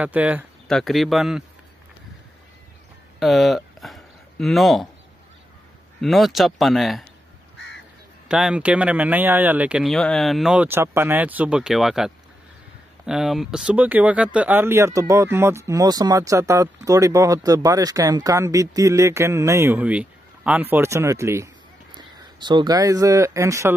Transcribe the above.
तकरीबन 9:56 है। टाइम कैमरे में नहीं आया, लेकिन 9:56 है सुबह के वक्त। सुबह के वक्त अर्लियर तो बहुत मौसम अच्छा था, थोड़ी बहुत बारिश का इम्कान भी थी, लेकिन नहीं हुई unfortunately. So guys, इंशाअल्लाह।